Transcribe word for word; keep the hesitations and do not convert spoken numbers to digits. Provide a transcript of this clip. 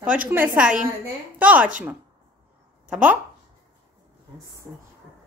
Pode começar aí. Né? Tô ótima. Tá bom? Nossa.